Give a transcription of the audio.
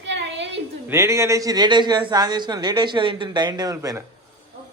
లేటుగా లేచి లేటెస్ట్గా స్నానం చేసుకొని లేటెస్ట్గా తింటుంది డైనింగ్ టేబుల్ పైన.